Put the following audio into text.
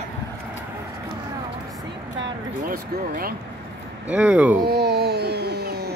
You want to screw around? Ew. Oh.